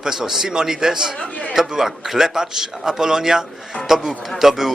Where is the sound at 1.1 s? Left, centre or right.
Left.